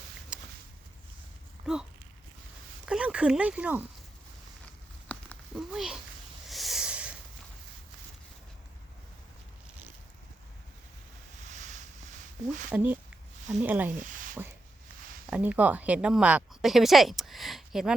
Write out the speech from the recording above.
ดู กำลังขึ้นเลยพี่น้อง อุ้ย อุ้ย อันนี้อะไรเนี่ย โอ้ย อันนี้ก็เห็ดน้ำหมาก เอ้ย ไม่ใช่ เห็ดมัน